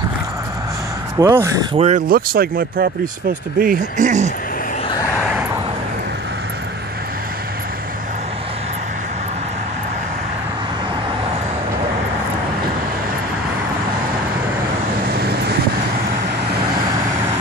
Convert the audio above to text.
Well, where it looks like my property's supposed to be.